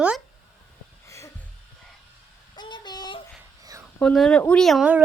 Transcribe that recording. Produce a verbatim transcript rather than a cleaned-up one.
오늘은 우리 영어로.